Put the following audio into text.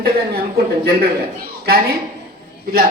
ఉంటుందని అనుకుంటాం జనరల్గా. కానీ ఇలా.